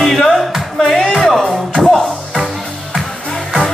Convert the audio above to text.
人没有错。